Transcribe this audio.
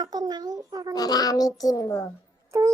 হাতে নাই এখন। আরে আমি কিনবো। তুই।